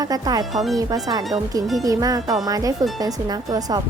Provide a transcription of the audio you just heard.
กระต่ายเพราะมีประสาทดมกลิ่นที่ดีมาก ต่อมาได้ฝึกเป็นสุนัขตรวจสอบ